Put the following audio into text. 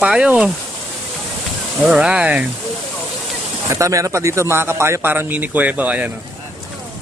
Kapayo. Alright. Ito, meron pa dito mga kapayo, parang mini kuweba. Ayan, oh.